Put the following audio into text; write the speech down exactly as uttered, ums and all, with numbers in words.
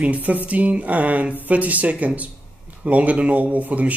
fifteen and thirty seconds longer than normal for the machine.